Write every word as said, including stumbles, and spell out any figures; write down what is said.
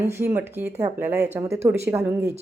ही मटकी इथे आपल्याला याच्यामध्ये थोडीशी घालून घ्यायची.